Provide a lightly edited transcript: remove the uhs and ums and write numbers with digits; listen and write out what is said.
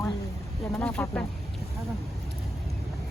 เลยมานั่งตากแดด